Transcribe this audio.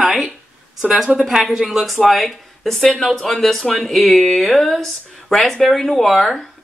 Night. So that's what the packaging looks like. The scent notes on this one is Raspberry Noir.